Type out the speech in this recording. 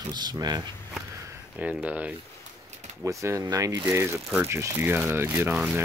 Was smashed. And within 90 days of purchase, you gotta get on there.